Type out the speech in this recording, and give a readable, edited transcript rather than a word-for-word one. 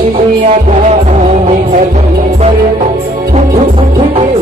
मियां।